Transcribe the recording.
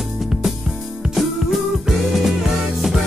To be.